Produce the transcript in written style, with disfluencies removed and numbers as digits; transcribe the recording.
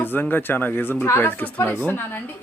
నిజంగా చాలా reasonable price కి ఇస్తున్నారు. ఇస్తున్నానండి.